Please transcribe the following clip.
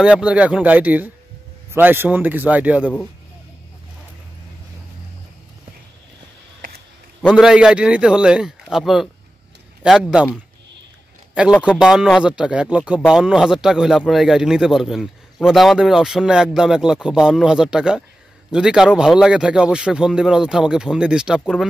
আমি আপনাদেরকে এখন গাড়িটির প্রাইস সম্বন্ধে কিছু আইডিয়া দেবো। বন্ধুরা, এই গাড়িটি নিতে হলে আপনার একদম 1,52,000 টাকা, 1,52,000 টাকা হলে আপনারা এই গাড়িটি নিতে পারবেন। কোনো দামাদামির অপশন নেই, একদম 1,52,000 টাকা। যদি কারো ভালো লাগে থাকে অবশ্যই ফোন দেবেন, অযথা আমাকে ফোন দিয়ে ডিস্টার্ব করবেন।